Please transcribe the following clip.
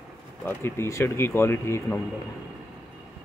बाकी T shirt की quality एक नंबर है।